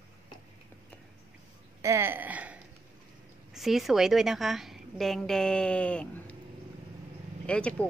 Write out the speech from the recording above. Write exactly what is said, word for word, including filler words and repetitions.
เออ สีสวยด้วยนะคะแดงแดง เดี๋ยวจะปลูก